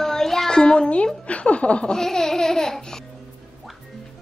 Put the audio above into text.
구모님?